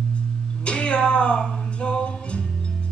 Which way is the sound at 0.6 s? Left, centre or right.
Left.